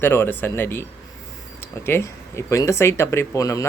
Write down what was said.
புத்தரோட சன்னதி. ஓகே, இப்போ இந்த சைட் அப்படியே போனோம்னா.